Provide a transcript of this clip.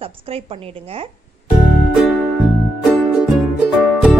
Subscribe பண்ணிவிடுங்க.